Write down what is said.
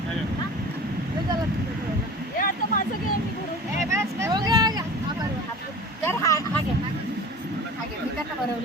हे आता माझं घे, मी भरवते. तर हा घे, हा घे, मी त्यांना भरवले.